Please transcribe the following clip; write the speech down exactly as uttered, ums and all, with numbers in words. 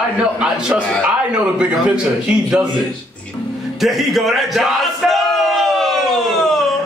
I know. I trust me. I know the bigger picture. He doesn't. There he go, that Jon Snow!